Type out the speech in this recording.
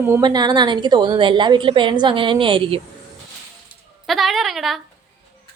Movement ആണെന്നാണ് എനിക്ക് തോന്നുന്നത്. എല്ലാ വീട്ടിലെ പേരൻസും അങ്ങനെ തന്നെയായിരിക്കും. താഴെ ഇറങ്ങടാ.